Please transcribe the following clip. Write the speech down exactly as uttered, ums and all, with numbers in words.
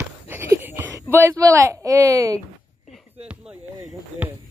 But it smell like eggs. He said it smell like egg. I'm dead.